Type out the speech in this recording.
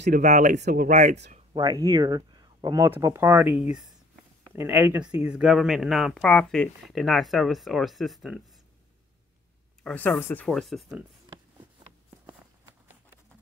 To violate civil rights right here, where multiple parties and agencies, government and nonprofit, deny service or assistance, or services for assistance.